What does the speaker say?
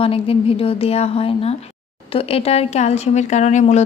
অনেকদিন ভিডিও দেওয়া হয় না। তো এটা আর কি আলসেমির কারণে মূলত।